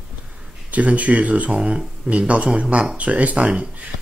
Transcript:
积分区域是从0到正无穷大的，所以 x 大于0。